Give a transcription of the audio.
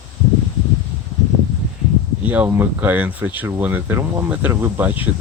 Я вмикаю інфрачервоний термометр, ви бачите.